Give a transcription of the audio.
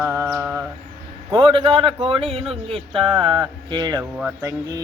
ಕೋಡುಗಾರ ಕೋಳಿ ನುಂಗಿತ್ತ ಕೇಳವ್ವ ತಂಗಿ.